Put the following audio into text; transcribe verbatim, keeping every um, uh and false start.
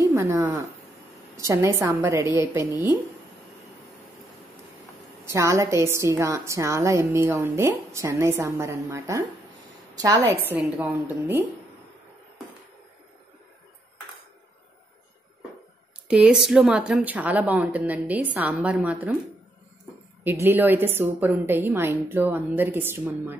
మన చెన్నై సాంబార్ రెడీ అయిపోయినాయి. చాలా టేస్టీగా చాలా ఎమ్మీగా ఉండే చెన్నై సాంబార్ అన్నమాట. చాలా ఎక్సలెంట్గా ఉంటుంది. టేస్ట్లో మాత్రం చాలా బాగుంటుందండి సాంబార్ మాత్రం. ఇడ్లీలో అయితే సూపర్ ఉంటాయి, మా ఇంట్లో అందరికి ఇష్టం అన్నమాట.